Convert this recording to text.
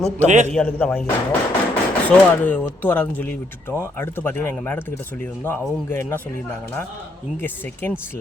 350 ரியாலுக்கு தான் வாங்கியிருந்தோம். ஸோ அது ஒத்து வராதுன்னு சொல்லி விட்டுட்டோம். அடுத்து பார்த்தீங்கன்னா எங்கள் மேடத்துக்கிட்ட சொல்லியிருந்தோம். அவங்க என்ன சொல்லியிருந்தாங்கன்னா, இங்கே செகண்ட்ஸில்.